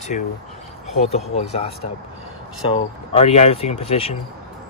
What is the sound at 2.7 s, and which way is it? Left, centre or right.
Speech, centre.